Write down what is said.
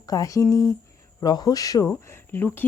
কাহিনী, রহস্য লুকিয়ে।